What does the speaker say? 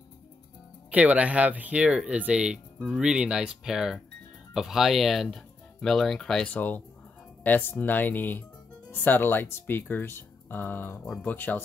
Okay, what I have here is a really nice pair of high-end Miller and Kreisel S90 satellite speakers or bookshelf